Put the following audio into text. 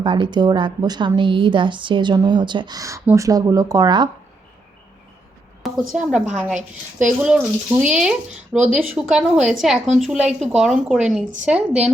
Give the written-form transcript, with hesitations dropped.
বাড়িতেও রাখবো। সামনে ঈদ আসছে, এজন্যই হচ্ছে মশলাগুলো করা। হচ্ছে আমরা ভাঙাই। তো এগুলো ধুয়ে রোদে শুকানো হয়েছে, এখন চুলা একটু গরম করে নিচ্ছে। দেন।